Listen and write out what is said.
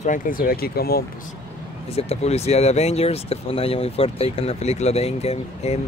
Franklin se ve aquí como, pues, hay cierta publicidad de Avengers. Este fue un año muy fuerte ahí con la película de Endgame.